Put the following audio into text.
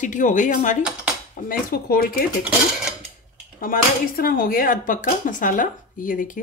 सीटी हो गई हमारी। अब मैं इसको खोल के देखती हूँ। हमारा इस तरह हो गया अधपक्का मसाला, ये देखिए।